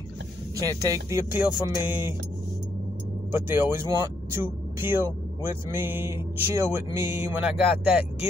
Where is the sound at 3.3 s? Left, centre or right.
Centre.